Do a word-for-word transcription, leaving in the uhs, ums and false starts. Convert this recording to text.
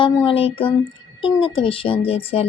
അസ്സലാമു അലൈക്കും. ഇന്നത്തെ വിഷയം എന്ന് വെച്ചാൽ.